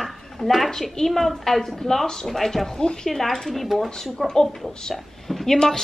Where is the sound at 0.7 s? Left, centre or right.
Centre.